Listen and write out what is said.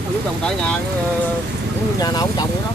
Chú trồng tại nhà, cũng như nhà nào cũng trồng vậy đó.